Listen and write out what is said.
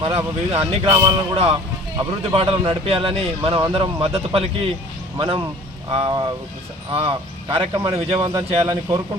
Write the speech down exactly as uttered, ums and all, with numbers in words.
మన వివిధ అన్ని గ్రామాలను కూడా అభివృద్ధి బాటలో నడిపించాలని మనం అందరం మద్దతు పలికి మనం ఆ కార్యక్రమాన్ని విజయవంతం చేయాలని కోరుకుంటున్నాం.